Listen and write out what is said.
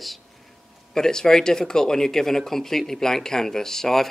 But it's very difficult when you're given a completely blank canvas. So I've